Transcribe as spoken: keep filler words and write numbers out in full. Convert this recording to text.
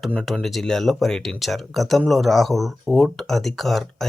ఉన్నటువంటి జిల్లాల్లో పర్యటించారు. గతంలో రాహుల్ ఓట్ అధికార్.